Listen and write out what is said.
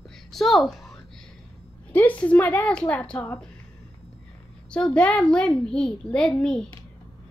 So, this is my dad's laptop. So Dad, let me.